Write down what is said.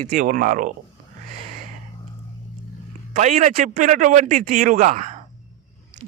ఉన్నారో పైన చెప్పినటువంటి తీరుగా.